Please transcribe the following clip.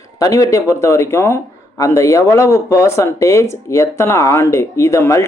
தனி வட்டியை பொறுத்த வரைக்கும் அந்த எவ்வளவு பர்சன்டேஜ், எத்தனை ஆண்டு, இதை.